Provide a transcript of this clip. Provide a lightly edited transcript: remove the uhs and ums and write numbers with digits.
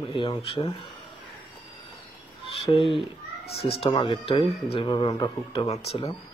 এই অংশে সেই সিস্টেম আগেরটাই, যেভাবে আমরা হুকটা বাঁধছিলাম।